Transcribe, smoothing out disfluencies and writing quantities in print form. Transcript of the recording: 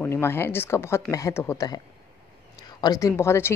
पूर्णिमा है जिसका बहुत महत्व होता है और इस दिन बहुत अच्छे।